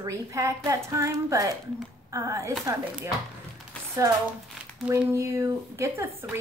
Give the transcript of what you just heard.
3-pack that time, but it's not a big deal. So when you get the 3